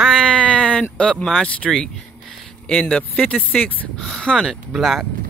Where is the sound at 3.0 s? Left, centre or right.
Left.